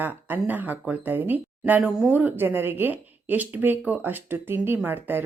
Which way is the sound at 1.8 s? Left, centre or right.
Centre.